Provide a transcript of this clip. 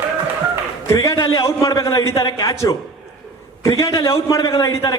Cricket ಅಲ್ಲಿ out ಮಾಡ್ಬೇಕಂದ್ರೆ ಹಿಡಿತಾರೆ ಕ್ಯಾಚು. ಕ್ರಿಕೆಟ್ ಅಲ್ಲಿ ಔಟ್ ಮಾಡ್ಬೇಕಂದ್ರೆ ಹಿಡಿತಾರೆ.